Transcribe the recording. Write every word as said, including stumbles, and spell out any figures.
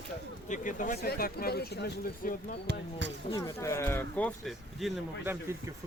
Тільки давайте так, мабуть, щоб ми були всі однакові, знімете кофти, вдінемо, будемо тільки.